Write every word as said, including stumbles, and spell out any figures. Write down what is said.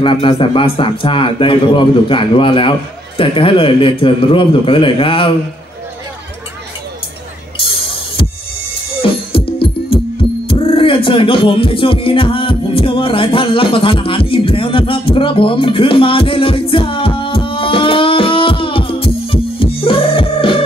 ครับนาแสนบ้าสามชาติได้ร่วมสนุกกันว่าแล้วจัดกันให้เลยเรียนเชิญร่วมสนุกกันได้เลยครับ เรียนเชิญครับผมในช่วงนี้นะฮะผมเชื่อว่าหลายท่านรับประทานอาหารอิ่มแล้วนะครับ ครับผม ขึ้นมาได้เลยจ้า